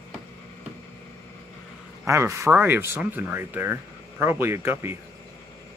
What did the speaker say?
I have a fry of something right there. Probably a guppy.